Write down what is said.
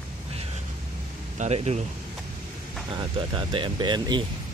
Tarik dulu. Nah, itu ada ATM BNI.